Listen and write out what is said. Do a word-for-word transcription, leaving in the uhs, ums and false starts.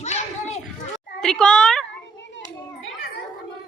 ત્રિકોણ.